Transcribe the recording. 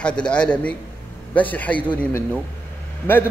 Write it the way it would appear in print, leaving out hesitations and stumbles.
العالمي باش يحيدوني منه. ما.